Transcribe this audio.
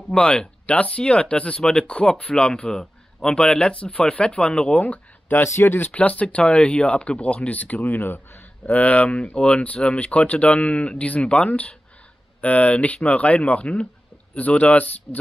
Guck mal, das hier, das ist meine Kopflampe. Und bei der letzten Vollfettwanderung, da ist hier dieses Plastikteil hier abgebrochen, dieses grüne. Ich konnte dann diesen Band nicht mehr reinmachen, sodass